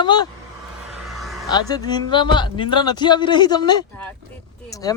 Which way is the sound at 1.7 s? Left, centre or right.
Centre.